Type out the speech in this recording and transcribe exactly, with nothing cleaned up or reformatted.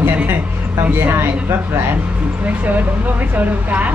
Này, tông dây hai rất rẻ. Mình sợ đúng rồi, mình sợ được cá.